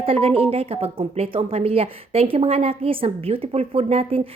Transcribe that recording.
Talaga ni Inday kapag kumpleto ang pamilya. Thank you, mga anakis, sa beautiful food natin.